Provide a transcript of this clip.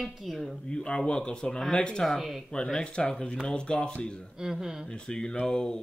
Thank you. You are welcome. So now next time, right? Next time, because you know it's golf season, and so you know.